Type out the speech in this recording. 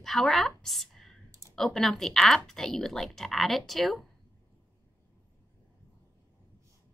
PowerApps, open up the app that you would like to add it to.